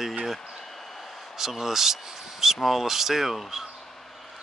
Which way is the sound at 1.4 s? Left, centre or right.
Centre.